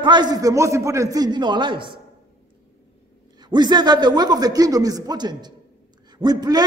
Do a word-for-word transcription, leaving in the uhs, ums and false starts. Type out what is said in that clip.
Christ is the most important thing in our lives. We say that the work of the kingdom is important. We play.